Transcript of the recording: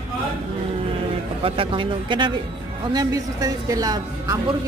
Papá está comiendo. ¿Dónde han visto ustedes que la hamburguesa?